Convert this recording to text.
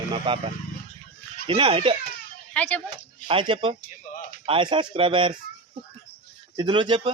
మా పాప తిన్నా ఇటు. హాయ్ చెప్పు. హాయ్ చెప్పు. Hi subscribers. సిద్ధు నువ్వు చెప్పు.